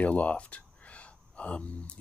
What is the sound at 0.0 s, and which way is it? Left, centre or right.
Speech, left.